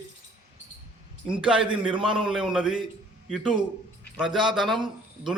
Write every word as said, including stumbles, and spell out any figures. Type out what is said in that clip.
ఇంకా ఇది నిర్మాణంలో ఉన్నది. ఇటు ప్రజాధనం దుర్.